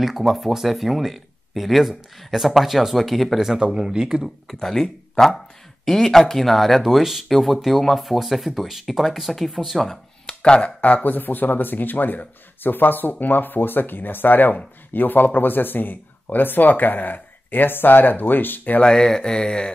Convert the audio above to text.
Aplico uma força F1 nele, beleza? Essa parte azul aqui representa algum líquido que está ali, tá? E aqui na área 2 eu vou ter uma força F2. E como é que isso aqui funciona? Cara, a coisa funciona da seguinte maneira. Se eu faço uma força aqui nessa área 1 e eu falo para você assim, olha só, cara, essa área 2, ela é